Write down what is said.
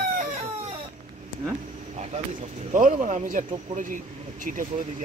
হ্যাঁ? তোর মানে আমি যা টোপ করেছি, চিটে করে দিয়েছি।